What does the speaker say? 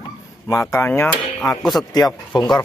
Makanya aku setiap bongkar.